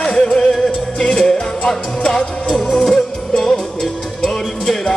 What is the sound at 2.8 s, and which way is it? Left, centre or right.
Music, centre.